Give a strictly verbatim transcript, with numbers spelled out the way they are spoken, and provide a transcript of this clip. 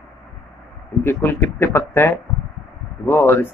इनके कुल कितने पत्ते हैं वो और इस।